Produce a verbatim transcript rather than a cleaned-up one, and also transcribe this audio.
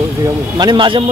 মানে মাঝে।